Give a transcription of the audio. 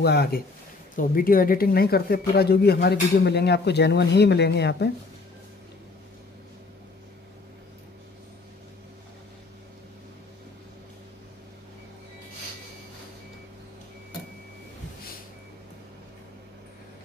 हुआ आगे। तो वीडियो एडिटिंग नहीं करते, पूरा जो भी हमारे वीडियो मिलेंगे आपको जेन्युइन ही मिलेंगे यहाँ पे।